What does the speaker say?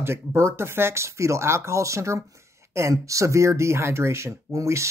Birth defects, fetal alcohol syndrome, and severe dehydration. When we